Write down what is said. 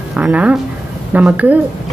ஆனால் நமக்கு